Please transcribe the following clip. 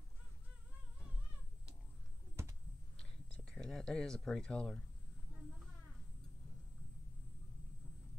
Take care of that. That is a pretty color.